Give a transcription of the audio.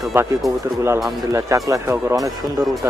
তো বাকি কবুতরগুলো আলহামদুলিল্লাহ চাকলা সহকারে অনেক সুন্দর।